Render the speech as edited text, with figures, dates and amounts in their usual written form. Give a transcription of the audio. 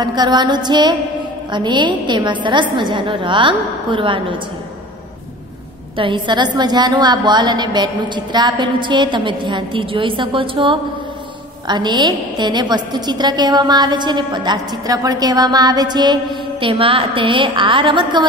કરવાનું છે અને તેમાં સરસ મજાનો રંગ પૂરવાનો છે. તો અહીં સરસ મજાનું આ બોલ અને બેટનું ચિત્ર આપેલું છે, તમે ધ્યાનથી જોઈ શકો છો. અને તેને વસ્તુ ચિત્ર કહેવામાં આવે છે અને પદાર્થ ચિત્ર પણ કહેવામાં આવે છે. તેમાં તે આ રમતગમત.